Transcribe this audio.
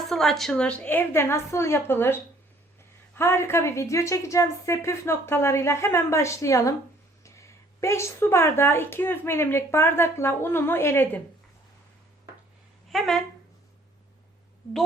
Nasıl açılır, evde nasıl yapılır? Harika bir video çekeceğim size püf noktalarıyla. Hemen başlayalım. 5 su bardağı 200 milimlik bardakla unumu eledim. Hemen.